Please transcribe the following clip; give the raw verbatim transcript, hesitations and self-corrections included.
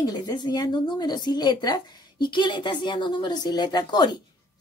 Le está enseñando números y letras. ¿Y qué le está enseñando números y letras, Cori?